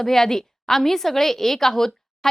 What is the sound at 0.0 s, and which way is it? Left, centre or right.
A woman's voice, centre.